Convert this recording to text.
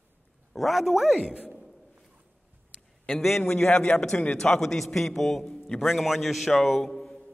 Ride the wave. And then when you have the opportunity to talk with these people, you bring them on your show.